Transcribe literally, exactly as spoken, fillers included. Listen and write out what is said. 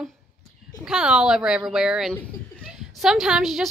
I'm kinda all over everywhere, and sometimes you just